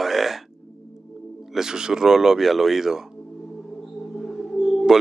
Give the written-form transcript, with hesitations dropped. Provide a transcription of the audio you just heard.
¿Eh? Le susurró Lobby al oído.